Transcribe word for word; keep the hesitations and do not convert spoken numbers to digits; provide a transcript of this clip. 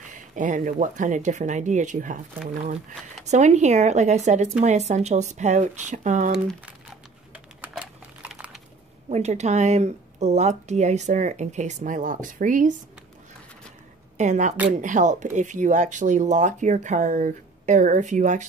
and what kind of different ideas you have going on. So in here, like I said, it's my essentials pouch. Um, wintertime lock deicer in case my locks freeze. And that wouldn't help if you actually lock your car, or if you actually